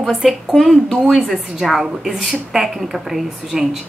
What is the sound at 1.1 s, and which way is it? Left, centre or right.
Speech, centre.